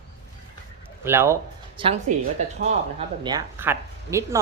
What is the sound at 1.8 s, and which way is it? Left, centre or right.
Speech, right.